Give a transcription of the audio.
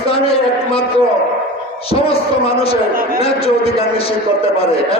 ইসলামী একমাত্র সমস্ত মানুষের ন্যায্য অধিকার নিশ্চিত করতে পারে।